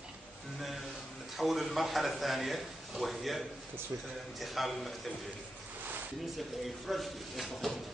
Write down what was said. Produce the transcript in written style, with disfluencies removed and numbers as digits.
نتحول للمرحلة الثانية وهي انتخاب المكتب الجديد.